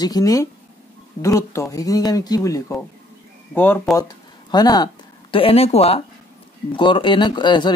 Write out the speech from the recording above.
যিখিনি দূৰত্ব, সেইখিনিক আমি কি বুলি কওঁ? গড় পথ, হয় না? তো এনেকুৱা গড় এনে।